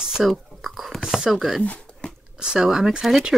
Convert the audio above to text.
So, so good. So I'm excited to